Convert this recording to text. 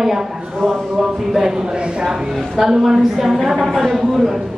Merayakan ruang-ruang pribadi mereka. Lalu manusia menatap pada gurun.